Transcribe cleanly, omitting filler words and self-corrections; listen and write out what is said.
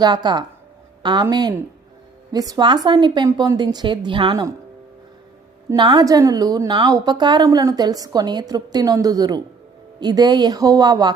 గాక. ఆమేన్. విశ్వాసాన్ని పెంపొందించే ధ్యానం. నా జనులు నా ఉపకారములను తెలుసుకొని తృప్తి నొందుదురు. ఇదే యెహోవా వాక్కు.